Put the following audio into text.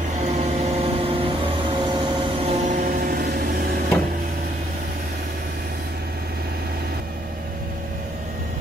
(no speech)